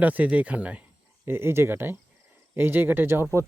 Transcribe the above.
আছে যে এইখানটায়, এই জায়গাটায় যাওয়ার পর।